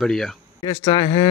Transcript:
बढ़िया। गेस्ट आए हैं।